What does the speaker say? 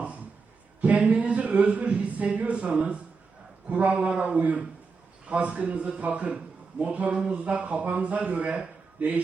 Kendinizi özgür hissediyorsanız kurallara uyun. Kaskınızı takın. Motorunuzda kafanıza göre.